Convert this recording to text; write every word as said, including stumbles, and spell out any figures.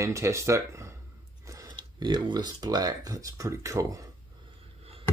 Fantastic. Yeah, all this black, it's pretty cool.